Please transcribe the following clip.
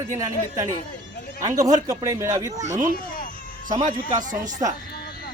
दिनानिमित्ताने अंगभर कपडे मिळावीत म्हणून समाज विकास संस्था.